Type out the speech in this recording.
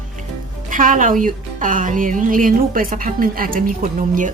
ถ้าเราอยู่เลี้ยงลูกไปสักพักหนึ่งอาจจะมีขวดนมเยอะ